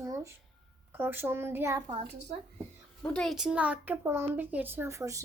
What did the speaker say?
Koleksiyonumun diğer parçası. Bu da içinde akrep olan bir geçen.